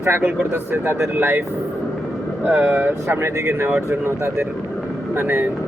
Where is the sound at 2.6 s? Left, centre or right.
Right.